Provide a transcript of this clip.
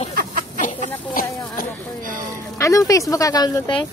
Hindi ko nakuha yung ano ko yung... Anong Facebook account mo, te?